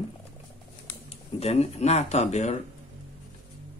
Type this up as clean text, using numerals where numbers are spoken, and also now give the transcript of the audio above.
إذن نعتبر.